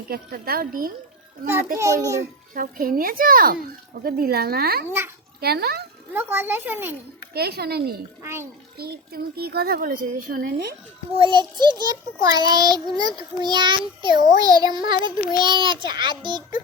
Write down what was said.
একটা দাও ডিম। তোমার হাতে কইগুলো সব খেয়ে নিয়েছো? ওকে দিলা না? না। কেন? আমার কথা শোনেনি। কে শোনেনি? কি তুমি কি কথা বলেছো যে শোনেনি? বলেছি যে কলা এগুলো ধুয়ে আনতে, ও এরম ভাবে ধুয়ে এনেছে আর একটু।